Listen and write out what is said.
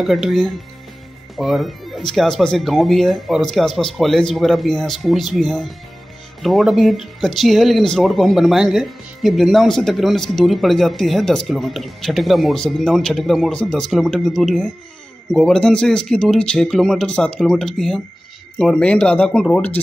Cut रही हैं और इसके आसपास एक गांव भी है और उसके आसपास कॉलेज वगैरह भी हैं, स्कूल्स भी हैं। रोड अभी कच्ची है लेकिन इस रोड को हम बनवाएंगे। ये वृंदावन से तकरीबन इसकी दूरी पड़ जाती है 10 किलोमीटर। छटीकरा मोड़ से, वृंदावन छटीकरा मोड़ से 10 किलोमीटर की दूरी है। गोवर्धन से इसकी दूरी 6 किलोमीटर 7 किलोमीटर की है। और मेन राधाकुंड रोड जिस